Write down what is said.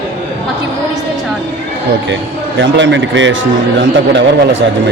మాకు ఈ మూడు ఇస్తే చాలు. Okay, employment creation ఇదంతా కూడా ఎవరి వల్ల సాధ్యమవుతుంది?